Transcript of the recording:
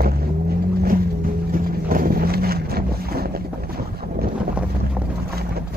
(no speech)